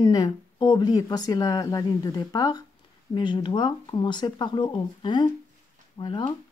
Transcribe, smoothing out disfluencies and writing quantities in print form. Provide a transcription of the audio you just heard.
Oblique, voici la ligne de départ, mais je dois commencer par le haut. Hein? Voilà.